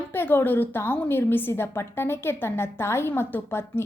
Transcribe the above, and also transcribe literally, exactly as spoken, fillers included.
ಕೆಂಪೇಗೌಡರು ತಾವು ನಿರ್ಮಿಸಿದ ಪಟ್ಟಣಕ್ಕೆ ತನ್ನ ತಾಯಿ ಮತ್ತು ಪತ್ನಿ.